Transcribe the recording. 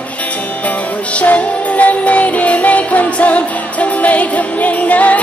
เธอบอกว่าฉันนั้นไม่ดีไม่ควรทำทำไมทำอย่างนั้น